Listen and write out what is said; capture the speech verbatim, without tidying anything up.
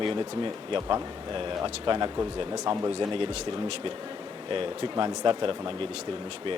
Yönetimi yapan e, açık kaynak kod üzerine, Samba üzerine geliştirilmiş bir, e, Türk mühendisler tarafından geliştirilmiş bir.